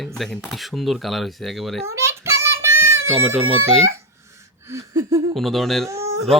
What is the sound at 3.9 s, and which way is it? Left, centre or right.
Hiccup, right.